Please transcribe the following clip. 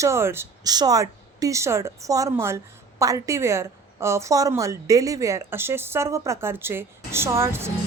Shirts, short, T shirt, formal, partywear, formal, daily wear असे सर्व प्रकारचे shorts.